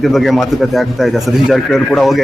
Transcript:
ಬಗ್ಗೆ ಮಾತುಕತೆ ಆಗ್ತಾ ಇದೆ. ಸತೀಶ್ ಜಾರಕಿಹೊಳಿ ಕೂಡ ಹೋಗಿ.